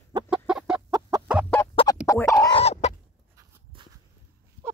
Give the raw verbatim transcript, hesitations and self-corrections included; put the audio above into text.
Wait.